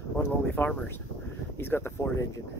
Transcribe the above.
One Lonely Farmers. He's got the Ford engine.